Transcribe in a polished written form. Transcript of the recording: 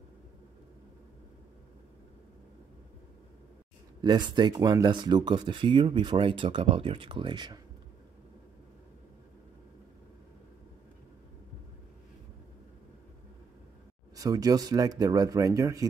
Let's take one last look of the figure before I talk about the articulation. So just like the Red Ranger, he